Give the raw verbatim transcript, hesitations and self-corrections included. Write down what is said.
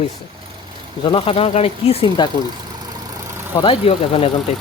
কৰিছে? জনসাধাৰণৰ কাৰণে কি চিন্তা কৰিছে? সদায় দিয়ক এজন এজন।